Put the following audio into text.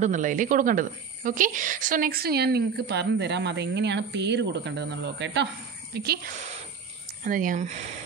എന്നുള്ളതിലേക്ക് കൊടുക്കേണ്ടത്. Okay, so next ഞാൻ നിങ്ങൾക്ക് പറഞ്ഞു തരാം അതെങ്ങനെയാണ് പേര് കൊടുക്കേണ്ടത് എന്നുള്ളതൊക്കെ കേട്ടോ. ഓക്കെ, അത് ഞാൻ.